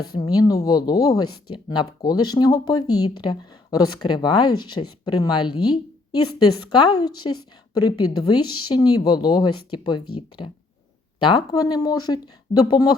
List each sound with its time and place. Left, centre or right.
0.2 s speech: centre
6.7 s speech: centre
10.0 s speech: left
11.2 s speech: centre